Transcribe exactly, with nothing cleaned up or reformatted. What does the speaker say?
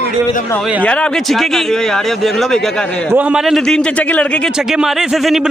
Video भी तो बनाओ यार। यार, आपके छक्के की यार, ये देख लो भाई, क्या कर रहे हैं। वो हमारे नदीम चचा के लड़के के छक्के मारे, इसे से नहीं।